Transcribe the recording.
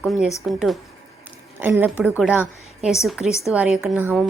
చేసుకుంటూ ఎల్లప్పుడూ కూడా యేసుక్రీస్తు వారి యొక్క నామం.